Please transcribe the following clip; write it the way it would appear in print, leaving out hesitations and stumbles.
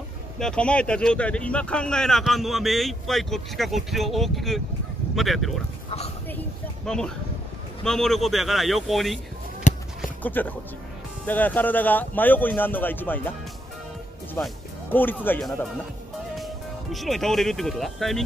だから構えた状態で今考えなあかんのは目いっぱいこっちかこっちを大きく、またやってる、ほら。守ることやから横に。こっちやった、こっち。だから体が真横になるのが一番いいな。一番いい。効率がいいやな、多分な。後ろに倒れるってことはタイミング。